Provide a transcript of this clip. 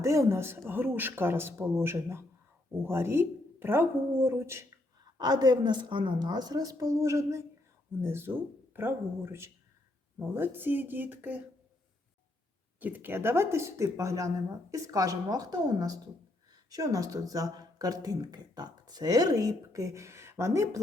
Де у нас грушка розположена? Угорі праворуч. А де в нас ананас розположений? Внизу праворуч. Молодці, дітки. Дітки, а давайте сюди поглянемо і скажемо, а хто у нас тут? Що у нас тут за картинки? Так, це рибки. Вони